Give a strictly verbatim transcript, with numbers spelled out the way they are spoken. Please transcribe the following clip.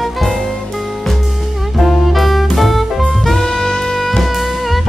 (no speech)